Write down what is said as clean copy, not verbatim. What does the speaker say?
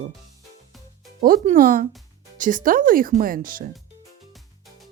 Одна. Чи стало їх менше?